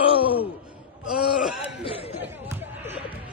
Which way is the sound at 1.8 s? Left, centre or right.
Left.